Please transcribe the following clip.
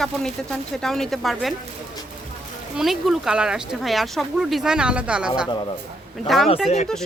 কাপড় নিতে চান সেটাও নিতে পারবেন। অনেকগুলো কালার আসছে ভাই, আর সবগুলো ডিজাইন আলাদা আলাদা। আলাদা আলাদা। দামটা কিন্তু।